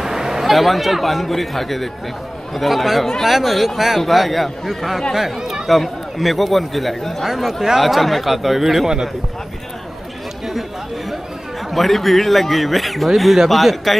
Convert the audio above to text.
साहबान चल पानी पूरी खा के देखते हैं। उधर लगा। खाया मैं, ये खाया। तू खाया क्या? ये खाया, खाया। तो मेरे को कौन खिलाएगा? अरे मैं खिला। हाँ चल मैं खाता हूँ, वीडियो बना तू। बड़ी भीड़ लग गई बे। बड़ी भीड़ है अभी। कहीं।